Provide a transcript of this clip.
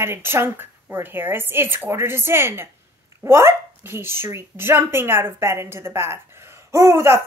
Chunk, roared Harris. It's 9:45. What? He shrieked, jumping out of bed into the bath. Who the